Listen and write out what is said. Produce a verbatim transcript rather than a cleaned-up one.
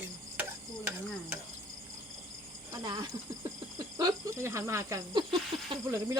ผู้หลังงาน ป้าดา ไม่จะหันมาหากันผู้เหลือก็มี